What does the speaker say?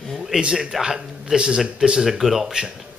Is it this is a good option?